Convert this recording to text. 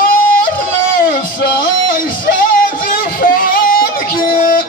Ur nusay s tifulki.